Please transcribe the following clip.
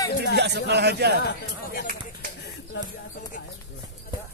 Biasa kalah aja.